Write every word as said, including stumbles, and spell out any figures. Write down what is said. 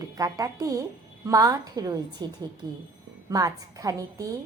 কাটাতে মাঠ রয়েছে ঢেকে, মাঝখানেতে।